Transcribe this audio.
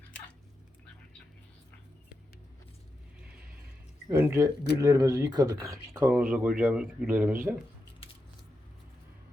Önce güllerimizi yıkadık. Kavanoza koyacağımız güllerimizi.